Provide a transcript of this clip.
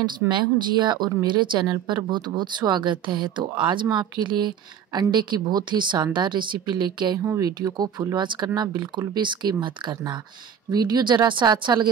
Friends, मैं हूं जिया और मेरे चैनल पर बहुत बहुत स्वागत है। तो आज मैं आपके लिए अंडे की बहुत ही शानदार रेसिपी लेके आई हूं। वीडियो को फुल वॉच करना, बिल्कुल भी स्किप मत करना। वीडियो जरा सा अच्छा लगे।